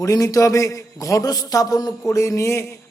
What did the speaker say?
করে নিতে হবে। ঘটস্থাপন করে নিয়ে।